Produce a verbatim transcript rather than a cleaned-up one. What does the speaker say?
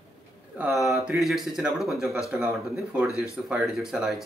Three digits ఇచ్చినప్పుడు కొంచెం కష్టంగా ఉంటుంది. Four digits, five digits అలా.